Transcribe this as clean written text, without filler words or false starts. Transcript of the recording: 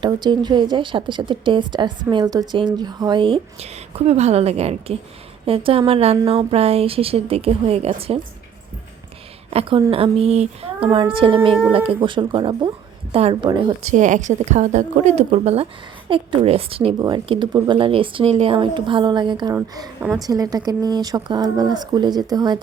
Change হয়ে যায়, সাথে সাথে টেস্ট আর স্মেল তো চেঞ্জ হয়ই, খুবই ভালো লাগে আর কি। তো আমার রান্নাও প্রায় শেষের দিকে হয়ে গেছে। এখন আমি আমার ছেলে মেয়েগুলাকে গোসল করাবো, তারপরে হচ্ছে একসাথে খাওয়া দাওয়া করে দুপুরবেলা একটু রেস্ট নিব আর কি। দুপুরবেলা রেস্ট নিলে আমার একটু ভালো লাগে, কারণ আমার ছেলেটাকে নিয়ে সকালবেলা স্কুলে যেতে হয়।